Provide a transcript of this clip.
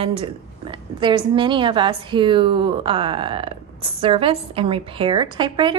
there's many of us who service and repair typewriters.